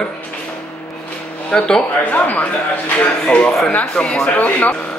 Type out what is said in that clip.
Ja toch? Ja man. Oh, wel genieten, man. Nasi is er ook nog.